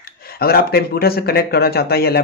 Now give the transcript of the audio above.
अगर आप कंप्यूटर से कनेक्ट करना चाहते हैं या